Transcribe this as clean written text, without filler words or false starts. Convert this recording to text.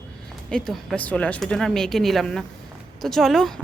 এই তো ব্যাস চলে আসবে, জন্য আর মেয়েকে নিলাম না। তো চলো।